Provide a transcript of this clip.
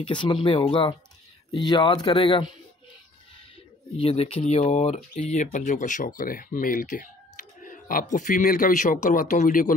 किस्मत में होगा, याद करेगा। ये देखें जी, और ये पंजों का शौक करें मेल के। आपको फीमेल का भी शौक करवाता हूँ वीडियो को।